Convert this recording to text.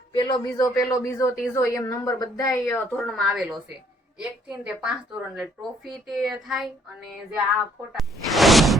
પેલો, બીજો, પેલો, બીજો, ત્રીજો એમ નંબર બધાય ધોરણમાં આવેલો છે. 1 થી તે 5 ધોરણ, એટલે ટ્રોફી તે થાય અને જે આ ફોટા.